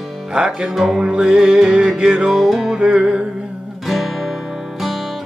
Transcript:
I can only get older.